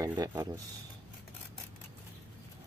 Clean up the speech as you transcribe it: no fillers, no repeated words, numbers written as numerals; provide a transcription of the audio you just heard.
Pendek harus.